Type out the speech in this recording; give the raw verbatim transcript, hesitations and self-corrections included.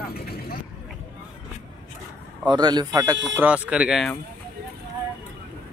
और रेलवे फाटक को क्रॉस कर गए हम।